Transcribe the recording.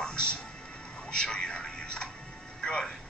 Works. I will show you how to use them. Good.